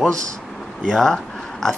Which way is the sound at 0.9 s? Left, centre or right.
Centre.